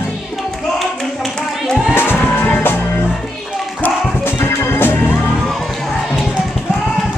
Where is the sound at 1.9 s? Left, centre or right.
Left.